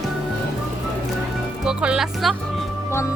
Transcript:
뭐 골랐어? 뭔?